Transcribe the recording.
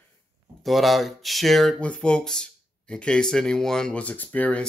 Thought I'd share it with folks in case anyone was experiencing.